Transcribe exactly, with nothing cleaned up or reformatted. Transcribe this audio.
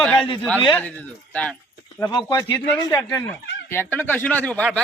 ખાલી દીધું તું એ? દીધું તાણ. લગભગ કોઈ થી જ નથી ને ટ્રેક્ટર ને. ટ્રેક્ટર કશું નથી. બાર.